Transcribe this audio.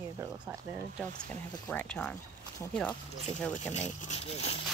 Here, but it looks like the dog's going to have a great time. We'll head off, see who we can meet.